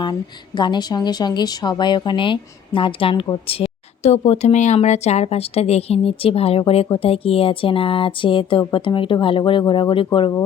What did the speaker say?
গানের সঙ্গে সঙ্গে সবাই ওখানে নাচ গান করছে। তো প্রথমে আমরা চারপাশটা দেখে নিচ্ছি ভালো করে, কোথায় কী আছে না আছে। তো প্রথমে একটু ভালো করে ঘোরাঘুরি করব।